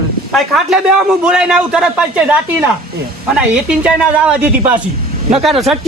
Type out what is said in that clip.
આ ખાટલે બેવા, હું બોલાઈને આવું તરત પાછી જાતી ના. અને આ હેતીન ચાઈ ના જવા દીધી પાછી, નકર સટકી.